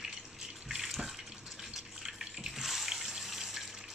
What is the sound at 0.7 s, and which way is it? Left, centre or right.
Water tap, centre.